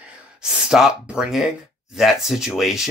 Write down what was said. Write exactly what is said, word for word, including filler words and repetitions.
Stop bringing that situation.